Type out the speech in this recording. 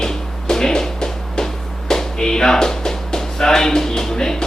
B분의 A랑 sin B분의.